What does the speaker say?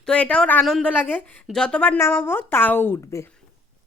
তো এটা ওর আনন্দ লাগে, যতবার নামাবো তাও উঠবে।